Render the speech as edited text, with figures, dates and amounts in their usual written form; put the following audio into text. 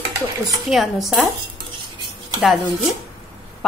तो उसके अनुसार डालूंगी।